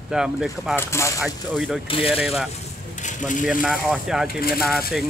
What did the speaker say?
តែមនុស្សក្បាលខ្មៅអាចស្អុយដូចគ្នាទេបាទ មិនមានណាអស្ចារ្យជាងណាទេ។